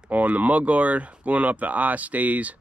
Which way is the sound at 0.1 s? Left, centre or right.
Right.